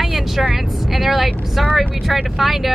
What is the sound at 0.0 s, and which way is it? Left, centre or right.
Speech, centre.